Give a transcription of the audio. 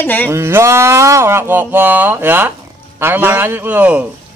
Iya, ora apa-apa ya. Arep marani lho.